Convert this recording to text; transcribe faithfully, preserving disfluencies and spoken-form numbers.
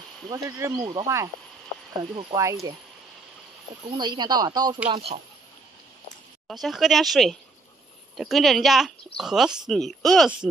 如果是只母的话，可能就会乖一点。这公的一天到晚到处乱跑。我先喝点水，这跟着人家渴死你，饿死。